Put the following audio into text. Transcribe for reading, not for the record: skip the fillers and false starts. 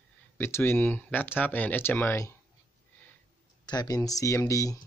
between laptop and HMI. Type in CMD.